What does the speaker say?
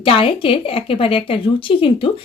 ডায়েটের একেবারে একটা রুচি কিন্তু।